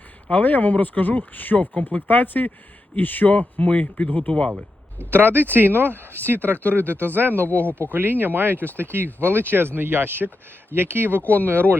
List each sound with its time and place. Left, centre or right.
0.3 s speech: left; by 4.5 s centre
5.1 s speech: right
7.6 s speech: left
8.2 s speech: right